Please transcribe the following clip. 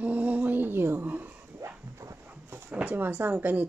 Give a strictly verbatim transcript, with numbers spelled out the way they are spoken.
哎呦，我今晚上给你。